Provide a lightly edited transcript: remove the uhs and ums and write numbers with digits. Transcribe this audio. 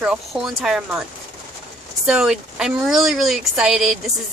For a whole entire month. So I'm really, really excited. This is